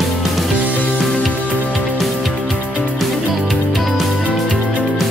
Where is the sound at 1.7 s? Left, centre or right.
Centre.